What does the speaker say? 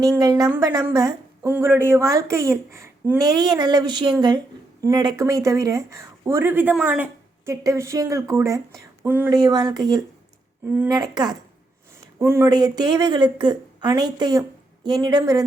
நீங்கள் நம்ப நம்ப உங்களுடைய வாழ்க்கையில் நிறைய நல்ல விஷயங்கள் நடக்குமே தவிர ஒரு விதமான கெட்ட விஷயங்கள் கூட உன்னுடைய வாழ்க்கையில் நடக்காது. உன்னுடைய தேவைகளுக்கு அனைத்தையும் என்னிடமிருந்து.